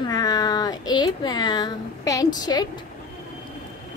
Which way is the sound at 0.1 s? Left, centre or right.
Centre.